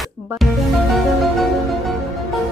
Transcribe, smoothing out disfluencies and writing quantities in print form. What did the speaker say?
Bye.